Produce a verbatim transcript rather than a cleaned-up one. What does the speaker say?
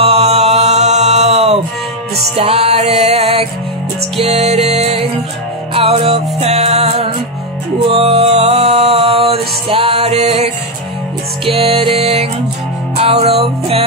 The static, it's getting out of hand. Whoa, the static, it's getting out of hand.